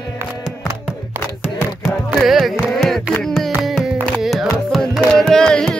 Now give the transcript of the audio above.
कटेंगे दिन अब रही।